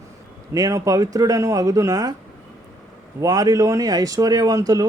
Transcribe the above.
నేను పవిత్రుడను అగుదునా? వారిలోని ఐశ్వర్యవంతులు.